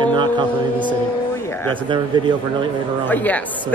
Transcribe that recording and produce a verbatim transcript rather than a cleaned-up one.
And not complimenting the city. Oh, yeah. That's another video for later on. Oh, yes. So.